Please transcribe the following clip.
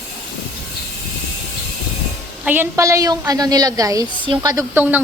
Ayan pala yung ano nila guys, yung kadugtong ng